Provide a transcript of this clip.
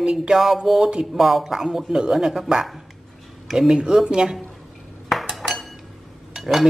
Mình cho vô thịt bò khoảng một nửa này các bạn, để mình ướp nha. Rồi.